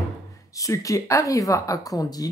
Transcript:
Ce qui arriva à Candide.